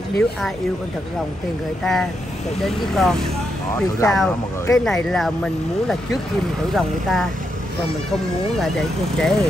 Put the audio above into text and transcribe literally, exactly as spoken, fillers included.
Nếu ai yêu con thật lòng thì người ta sẽ đến với con. Vì Đó, thử lòng sao? Đó mọi người. Cái này là mình muốn là trước khi mình thử lòng người ta, và mình không muốn là để để.